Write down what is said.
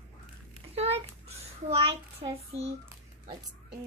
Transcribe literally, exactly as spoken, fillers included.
I like try to see what's in.